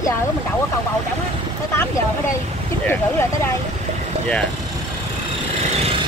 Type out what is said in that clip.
Giờ mình đậu ở cầu Bầu trọng á, tới 8 giờ mới đi, 9 giờ rưỡi là tới đây. Dạ.